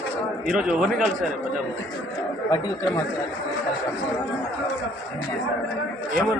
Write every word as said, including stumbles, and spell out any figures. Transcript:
ఈరోజు ఎవరిని కలిసారు ప్రజలు? భట్టి విక్రమార్క కలిసాం సార్. ఏమన్నా?